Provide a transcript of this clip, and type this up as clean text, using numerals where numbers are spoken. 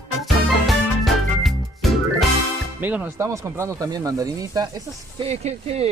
Amigos, nos estamos comprando también mandarinita. ¿Estas qué?